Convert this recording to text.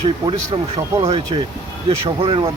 সেই পরিশ্রম সফল হয়েছে, যে সফলের মাধ্যমে।